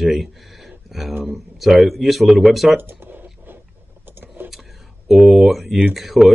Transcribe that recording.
So useful little website. Or you could